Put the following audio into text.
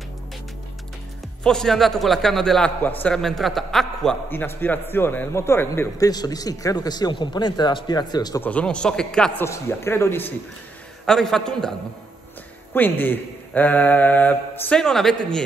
Fossi andato con la canna dell'acqua, sarebbe entrata acqua in aspirazione nel motore? Vero, penso di sì, credo che sia un componente dell'aspirazione sto coso, non so che cazzo sia, credo di sì. Avrei fatto un danno. Quindi, se non avete niente,